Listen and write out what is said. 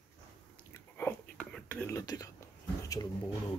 एक मैं ट्रेलर दिखाता हूँ। चलो बोर्ड हो।